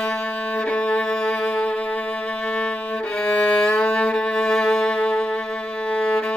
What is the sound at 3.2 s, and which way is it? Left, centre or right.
Music, left.